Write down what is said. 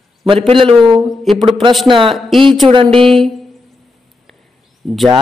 మరి పిల్లలు, ఇప్పుడు ప్రశ్న ఈ చూడండి.